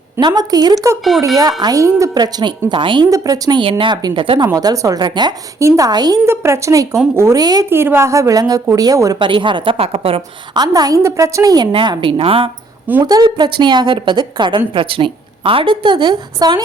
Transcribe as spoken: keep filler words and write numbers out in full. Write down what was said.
நமக்கு இருக்கக்கூடிய ஐந்து பிரச்சனை, இந்த ஐந்து பிரச்சனை என்ன அப்படின்றத நான் முதல் சொல்றேங்க. இந்த ஐந்து பிரச்சனைக்கும் ஒரே தீர்வாக விளங்கக்கூடிய ஒரு பரிகாரத்தை பார்க்க போறோம். அந்த ஐந்து பிரச்சனை என்ன அப்படின்னா, முதல் பிரச்சனையாக இருப்பது கடன் பிரச்சனை. அடுத்தது சனி.